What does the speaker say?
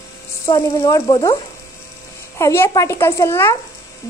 So ನೀವು ನೋಡ್ಬೋದು, heavier particles ಎಲ್ಲ.